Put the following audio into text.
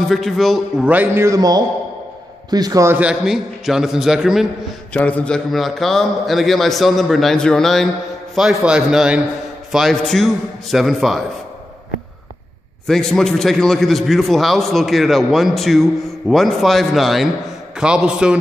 In Victorville, right near the mall. Please contact me, Jonathan Zuckerman, jonathanzuckerman.com. And again, my cell number, 909-559-5275. Thanks so much for taking a look at this beautiful house located at 12159 Cobblestone